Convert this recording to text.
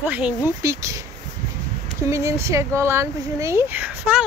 Correndo, num pique. Que o menino chegou lá, não podia nem falar.